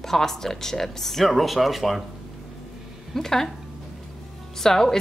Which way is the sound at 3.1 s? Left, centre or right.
Centre.